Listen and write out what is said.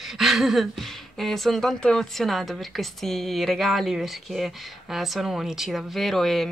Sono tanto emozionata per questi regali perché sono unici davvero e